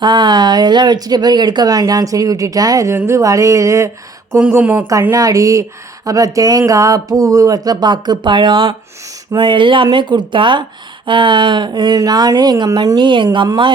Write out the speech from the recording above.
எல்லாம் வச்சுட்ட பிறகு எடுக்க வேண்டாம்னு சொல்லி விட்டுட்டேன். இது வந்து வளையல், குங்குமம், கண்ணாடி, அப்புறம் தேங்காய், பூ, வெத்தலை பாக்கு, பழம் எல்லாமே கொடுத்தா. நான், எங்கள் மன்னி, எங்கள் அம்மா.